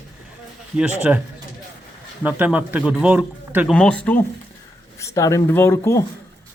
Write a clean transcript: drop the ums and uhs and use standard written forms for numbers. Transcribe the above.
Jeszcze na temat tego dworku, tego mostu w Starym Dworku.